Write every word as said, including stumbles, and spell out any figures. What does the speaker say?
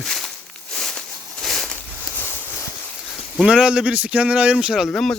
Bunlar herhalde birisi kendini ayırmış herhalde, değil mi?